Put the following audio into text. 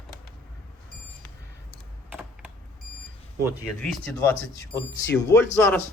От є 227 вольт зараз.